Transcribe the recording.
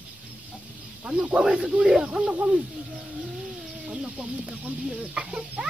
Kwani kwa mwizi tulia, kwani kwa mwizi. Kwani kwa mwizi nakwambia wewe.